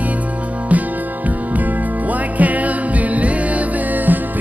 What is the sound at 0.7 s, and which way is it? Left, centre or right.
Music, right.